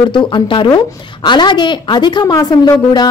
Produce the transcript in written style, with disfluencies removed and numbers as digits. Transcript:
అంటారు. అలాగే అధిక మాసంలో కూడా.